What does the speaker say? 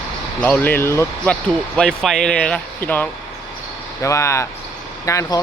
เราเล่นรถวัตถุไวไฟเลยนะพี่น้อง แต่ว่างานของ